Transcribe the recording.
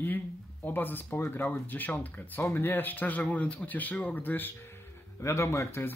I oba zespoły grały w dziesiątkę, co mnie szczerze mówiąc ucieszyło, gdyż wiadomo, jak to jest.